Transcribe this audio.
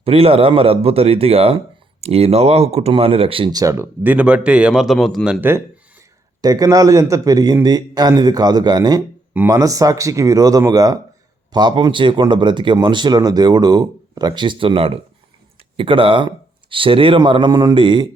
ప్రియులారా, మరి అద్భుత రీతిగా ఈ నోవాహు కుటుంబాన్ని రక్షించాడు. దీన్ని బట్టి ఏమర్థమవుతుందంటే టెక్నాలజీ ఎంత పెరిగింది అనేది కాదు, కానీ మనస్సాక్షికి విరోధముగా పాపం చేయకుండా బ్రతికే మనుషులను దేవుడు రక్షిస్తున్నాడు. ఇక్కడ శరీర మరణము నుండి